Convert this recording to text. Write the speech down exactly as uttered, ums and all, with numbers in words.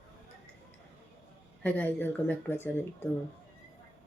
Hi guys, welcome back to our channel. তো।